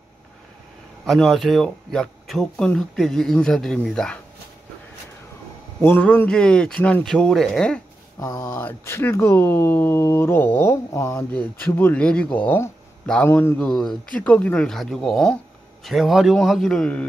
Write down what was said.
안녕하세요. 약초꾼 흑돼지 인사드립니다. 오늘은 이제 지난 겨울에 칠그로 이제 즙을 내리고 남은 그 찌꺼기를 가지고 재활용하기를